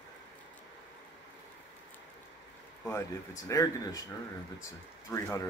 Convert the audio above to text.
But if it's an air conditioner, if it's a 300